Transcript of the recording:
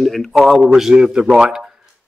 And I will reserve the right